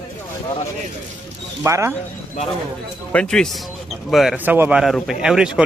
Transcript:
12.25. बरं, 12.25 रुपये ॲव्हरेज.